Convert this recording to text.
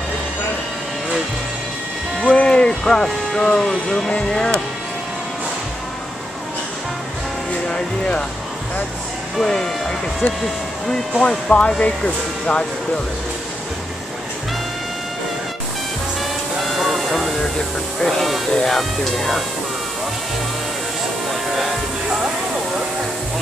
Way across the road, zoom in here. Get an idea. That's way, I can sit this 3.5 acres beside the building. Some of their different fishes they have through here.